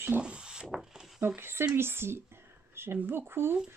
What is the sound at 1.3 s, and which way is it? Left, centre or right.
Speech, right.